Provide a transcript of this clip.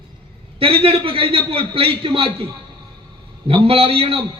തെരഞ്ഞെടുപ്പ് കഴിഞ്ഞപ്പോൾ പ്ലേറ്റ് മാറ്റി. നമ്മൾ അറിയണം.